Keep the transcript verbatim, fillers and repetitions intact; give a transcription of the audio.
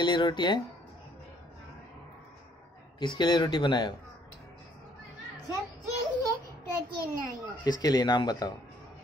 लिए रोटी है? किसके लिए रोटी बनाए हो? सबके लिए रोटी नहीं। किसके लिए, नाम बताओ।